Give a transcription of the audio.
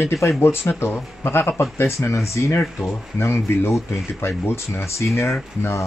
25 volts na to, makakapag-test na ng Zener to ng below 25 volts na Zener na.